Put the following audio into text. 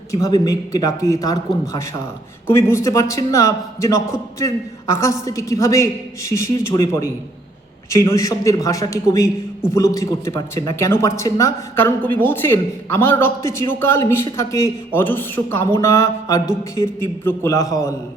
কিভাবে মেঘকে ডাকে, তার কোন ভাষা। কবি বুঝতে পারছেন না যে নক্ষত্রের আকাশ থেকে কিভাবে শিশির ঝরে পড়ে। সেই নৈশব্দের ভাষাকে কবি উপলব্ধি করতে পারছেন না। কেন পারছেন না? কারণ কবি বলছেন, আমার রক্তে চিরকাল মিশে থাকে অজস্র কামনা আর দুঃখের তীব্র কোলাহল।